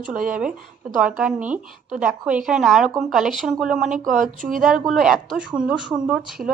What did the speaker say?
চলে যাবে, তো দরকার নেই। তো দেখো এখানে নানা রকম কালেকশানগুলো, মানে চুড়িদারগুলো এত সুন্দর সুন্দর ছিল।